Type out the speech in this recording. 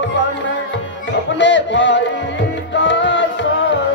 अपने भाई का।